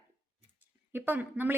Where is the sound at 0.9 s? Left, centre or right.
Right.